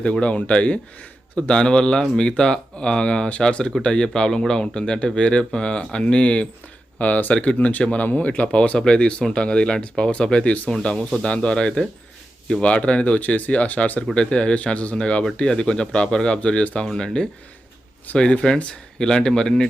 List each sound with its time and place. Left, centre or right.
0.0 s speech: left
13.1 s speech: left
14.2 s speech: left
18.2 s speech: left